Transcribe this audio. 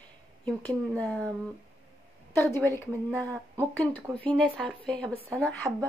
يمكن تاخدي بالك منها، ممكن تكون في ناس عارفاها، بس أنا حابة.